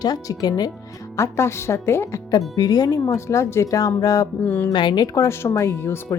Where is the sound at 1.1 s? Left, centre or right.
Left.